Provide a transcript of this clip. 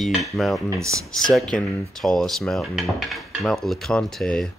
Mountain's second tallest mountain, Mount LeConte.